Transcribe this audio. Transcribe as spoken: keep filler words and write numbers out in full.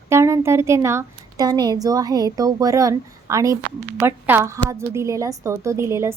त्यानंतर त्यांना त्याने जो आहे तो वरण आणि बट्टा हा जो दिलेला असतो तो दिलेला असतो.